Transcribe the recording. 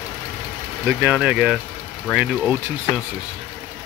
Look down there, guys. Brand new O2 sensors.